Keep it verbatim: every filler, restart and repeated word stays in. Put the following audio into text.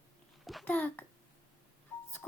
Так.